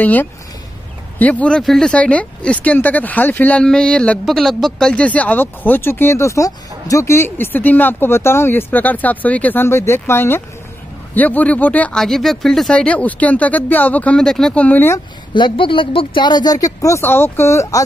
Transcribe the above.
रही है। ये पूरा फील्ड साइड है, इसके अंतर्गत हाल फिलहाल में ये लगभग लगभग कल जैसे आवक हो चुकी है दोस्तों, जो कि स्थिति मैं आपको बता रहा हूँ। इस प्रकार से आप सभी किसान भाई देख पाएंगे। ये पूरी रिपोर्ट है। आगे भी एक फील्ड साइड है, उसके अंतर्गत भी आवक हमें देखने को मिली है। लगभग लगभग 4000 के क्रॉस आवक आज।